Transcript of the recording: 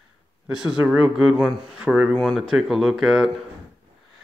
This is a real good one for everyone to take a look at.